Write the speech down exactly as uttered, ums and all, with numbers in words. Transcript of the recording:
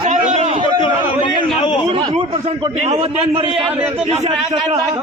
ನೂರು ನೂರು ಪರ್ಸೆಂಟ್ ಕೊಟ್ಟಿದ್ದೀವಿ. ಅವತ್ತೇನ್ ಮಾಡಿ? D C office ಹತ್ರ.